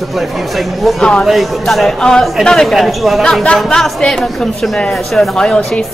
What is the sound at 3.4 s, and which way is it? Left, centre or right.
Speech, centre.